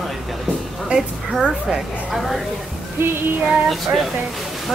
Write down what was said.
It's perfect. P-E-F, perfect.